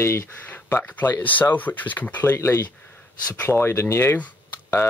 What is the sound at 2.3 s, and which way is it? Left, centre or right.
Speech, left.